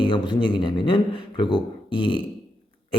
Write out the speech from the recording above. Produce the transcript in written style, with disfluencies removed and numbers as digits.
얘기가 무슨 얘기냐면은 결국 이